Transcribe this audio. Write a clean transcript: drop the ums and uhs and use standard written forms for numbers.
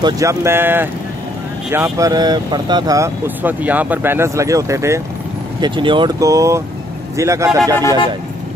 तो जब मैं यहाँ पर पढ़ता था उस वक्त यहाँ पर बैनर्स लगे होते थे कि चिन्योट को ज़िला का दर्जा दिया जाए।